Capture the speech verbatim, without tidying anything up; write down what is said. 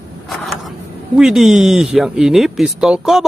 Widih, yang ini pistol koboi.